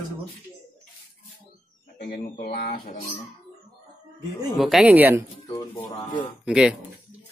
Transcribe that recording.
Nek pengen ngutelas ora ngono. Mbok kenging yen. Don ora. Nggih.